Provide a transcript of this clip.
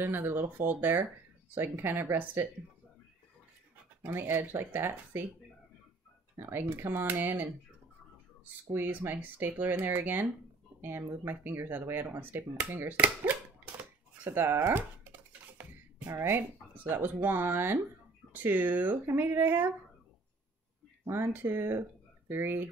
Another little fold there so I can kind of rest it on the edge like that, see? Now I can come on in and squeeze my stapler in there again and move my fingers out of the way. I don't want to staple my fingers. Ta-da! All right, so that was 1, 2, how many did I have? 1, 2, 3,